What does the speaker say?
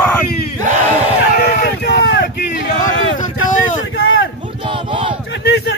चन्नी सरकार मुर्दाबाद। चन्नी।